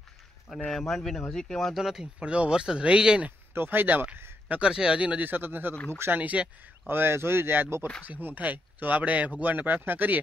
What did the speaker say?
અને માંડવીને હજી કંઈ વાંધો નથી, પણ જો વરસાદ રહી જાય ને તો ફાયદામાં, નકર છે હજી હજી સતત ને સતત નુકસાની છે. હવે જોયું જાય આજ બપોર પછી શું થાય. તો આપણે ભગવાનને પ્રાર્થના કરીએ.